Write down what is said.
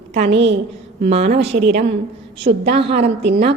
కానీ మానవ శరీరం శుద్ధాహారం తిన్నా.